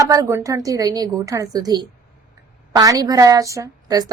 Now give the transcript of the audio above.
પર ગૂંઠણથી લઈને ગોઠણ સુધી પાણી ભરાયા છે. રસ્તા.